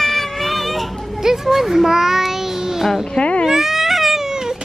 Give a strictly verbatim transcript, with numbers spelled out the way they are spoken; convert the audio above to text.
This one's mine. Okay.